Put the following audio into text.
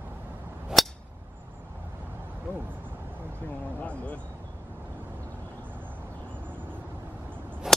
Oh, I don't see one like that. Good.